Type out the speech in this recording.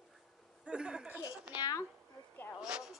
Okay, now let's get a little.